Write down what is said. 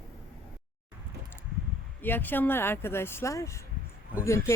İyi akşamlar arkadaşlar. Bugün